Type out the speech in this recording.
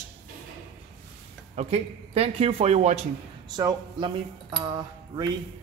Okay, thank you for your watching. So let me